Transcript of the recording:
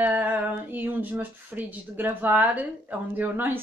E um dos meus preferidos de gravar, onde eu não